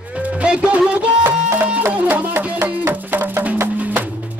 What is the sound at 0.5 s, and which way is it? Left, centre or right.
Music, centre.